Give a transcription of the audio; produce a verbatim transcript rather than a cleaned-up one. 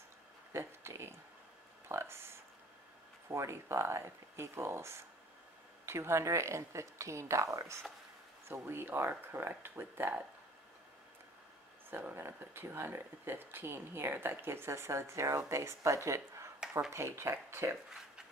fifty plus forty-five equals two hundred and fifteen dollars. So we are correct with that. So we're gonna put two hundred and fifteen here. That gives us a zero-based budget for paycheck two.